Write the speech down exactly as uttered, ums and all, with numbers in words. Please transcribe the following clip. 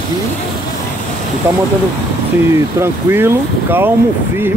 E tá mantendo-se tranquilo, calmo, firme.